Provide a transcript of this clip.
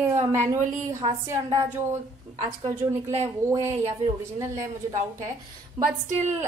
Manually हाथ से अंडा जो आजकल जो निकला है वो है या फिर ओरिजिनल है, मुझे डाउट है, बट स्टिल।